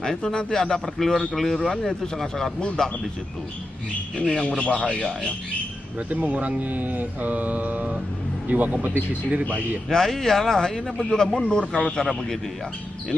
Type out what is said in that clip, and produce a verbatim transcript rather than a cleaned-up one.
Nah itu nanti ada perkeliruan-keliruannya, itu sangat-sangat mudah di situ. Ini yang berbahaya ya. Berarti mengurangi eh, jiwa kompetisi sendiri Pak Haji ya? Ya iyalah, ini pun juga mundur kalau cara begini ya. Ini.